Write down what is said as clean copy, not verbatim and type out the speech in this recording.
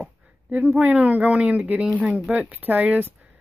Didn't plan on going in to get anything but potatoes.